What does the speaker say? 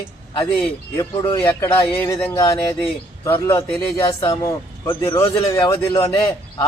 అది ఎప్పుడు, ఎక్కడ, ఏ విధంగా అనేది త్వరలో తెలియజేస్తాము. కొద్ది రోజుల వ్యవధిలోనే.